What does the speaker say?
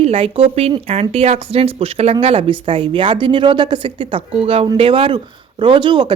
Lycopene, anti oxidants పుష్కలంగా లభిస్తాయి. వ్యాధి నిరోధక శక్తి తక్కువగా ఉండేవారు రోజు ఒక